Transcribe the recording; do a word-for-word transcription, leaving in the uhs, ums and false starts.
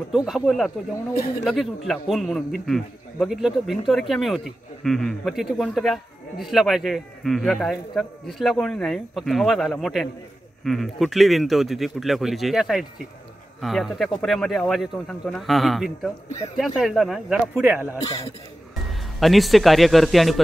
तो घाबरला, तो जेवणावरून लगेच उठला, कोण म्हणून भिंत बघितलं तर भिंत रिकामी होती. हम्म, हम्म. मग तिथे कोणतरी दिसला पाहिजे किंवा काय, तर दिसला कोणी नाही, फक्त आवाज आला मोठ्याने. हम्म. कुठली भिंत होती ती, कुठल्या खोलीची? त्या साईडची. हां. ती आता त्या कोपऱ्यामध्ये आवाज येतो म्हणून सांगतो ना, हां, हां. तीच भिंत, तर त्या साईडला ना जरा पुढे आला असा. अनिसचे कार्यकर्ते आणि.